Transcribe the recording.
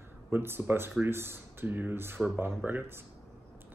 What's the best grease to use for bottom brackets?